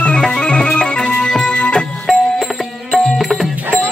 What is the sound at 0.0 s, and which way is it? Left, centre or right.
Music, centre.